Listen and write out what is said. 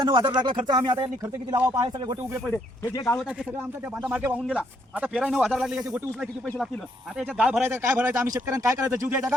9,000 लागला खर्च. आम्ही आता यांनी खर्च किती लावा पाहाय, सगळे गोटे उघडे पडले. हे जे गाळ होता ते सगळं आमच्या त्या बांधा मार्गे वाहून गेला. आता पेराय 9,000 लागले, याचे गोटे उचला किती पैसे लागतील? आता याच्यात गाळ भरायचा, काय भरायचं? आम्ही शेतकऱ्यांना काय करायचं? जीव द्यायचा का?